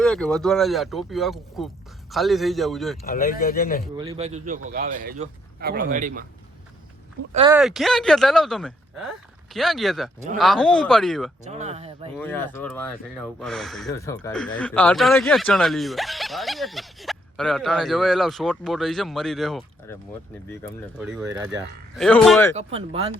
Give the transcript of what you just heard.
કે વધવાના છે. આ ટોપી આખું ખૂબ ખાલી થઈ જવું જોઈએ. આ લઈ જજે ને. ઓલી બાજુ જો કોક આવે છે, જો આપણા ગાડીમાં. એ ક્યાં ગયા તા લાવ તમે? ક્યાં ગયા તા? આ હું ઉપાડી આવ્યા? હું આ સોર વાંહે સૈણા ઉપાડવા ચડ્યો છું કાલ રાતે. આ અટાણે ક્યાં ચણા લઈ આવ્યા? અરે અટાણે જવાય એલા, શોર્ટ બોટ રહી છે, મરી રહો. અરે મોતની બીક અમને થોડી હોય રાજા. એવું હોય. કફન બાંધ.